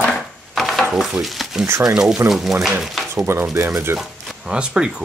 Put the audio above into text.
Hopefully, I'm trying to open it with one hand. Let's hope I don't damage it. Oh, that's pretty cool.